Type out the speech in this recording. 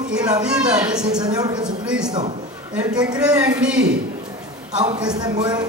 Y la vida, dice el Señor Jesucristo. El que cree en mí, aunque esté muerto,